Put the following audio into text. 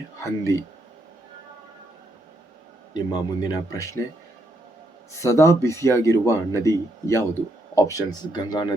ಹಂದಿ. ನಿಮ್ಮ ಮುಂದಿನ ಪ್ರಶ್ನೆ, ಸದಾ ಬಿಸಿಯಾಗಿರುವ ನದಿ ಯಾವುದು? ಆಪ್ಷನ್ಸ್: ಗಂಗಾ ನದಿ.